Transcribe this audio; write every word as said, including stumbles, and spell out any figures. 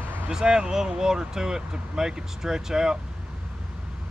Just add a little water to it to make it stretch out.